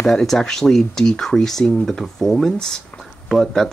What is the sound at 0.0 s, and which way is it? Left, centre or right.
Speech, centre.